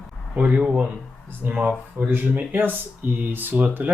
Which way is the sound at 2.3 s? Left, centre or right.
Right.